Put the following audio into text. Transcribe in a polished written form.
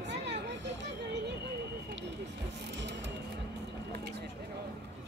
Allora, questi qua sono i miei preferiti.